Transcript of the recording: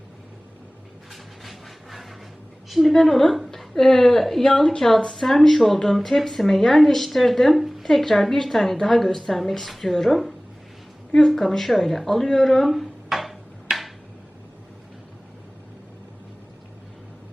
Şimdi ben onu yağlı kağıt sermiş olduğum tepsime yerleştirdim. Tekrar bir tane daha göstermek istiyorum. Yufkamı şöyle alıyorum.